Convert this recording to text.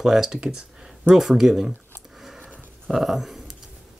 plastic. It's real forgiving.